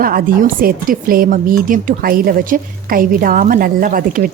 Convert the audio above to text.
அதையும் சேர்த்துட்டு ஃப்ளேமை மீடியம் டு ஹையில் வச்சு கைவிடாமல் நல்லா வதக்கி விட்டு.